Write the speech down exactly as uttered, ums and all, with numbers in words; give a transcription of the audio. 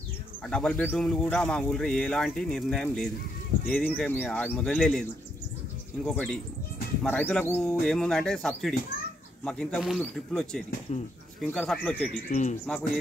ఆ డబల్ బెడ్రూమ్లు కూడా మా ఊళ్ళో ఎలాంటి నిర్ణయం లేదు, ఏది ఇంకా మొదలే లేదు. ఇంకొకటి మా రైతులకు ఏముందంటే సబ్సిడీ, మాకు ఇంతకుముందు డ్రిప్పులు వచ్చేది, స్ప్రింక్లర్స్ అట్లు వచ్చేటి, మాకు.